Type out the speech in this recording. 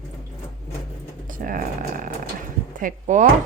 자, 됐고.